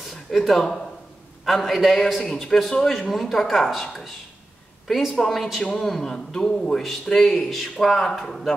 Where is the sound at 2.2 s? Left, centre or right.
Centre.